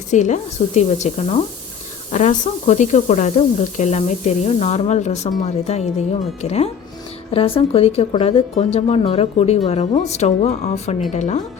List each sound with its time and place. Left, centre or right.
0.1 s speech: left